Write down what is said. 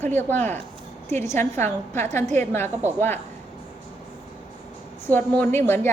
เขาเรียกว่าที่ดิฉันฟังพระท่านเทศมาก็บอกว่า สวดมนต์นี่เหมือนยา